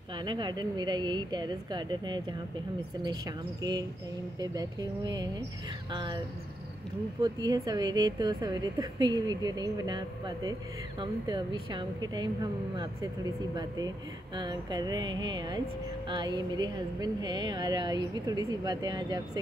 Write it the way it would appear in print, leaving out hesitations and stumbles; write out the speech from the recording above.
Kanha garden मेरा यही terrace garden है जहाँ पे हम इस समय शाम के टाइम पे बैठे हुए हैं। धूप होती है सवेरे तो ये वीडियो नहीं बना पाते हम, तो अभी शाम के टाइम हम आपसे थोड़ी सी बातें कर रहे हैं आज। ये मेरे हस्बैंड हैं और ये भी थोड़ी सी बातें आज आपसे।